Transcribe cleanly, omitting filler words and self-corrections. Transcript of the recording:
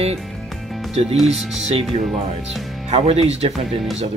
Do these save your lives? How are these different than these other